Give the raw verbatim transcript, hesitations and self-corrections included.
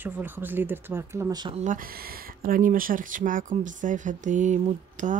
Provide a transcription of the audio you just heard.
شوفوا الخبز اللي درت، تبارك الله ما شاء الله. راني ما شاركتش معكم بزاف هذه مده.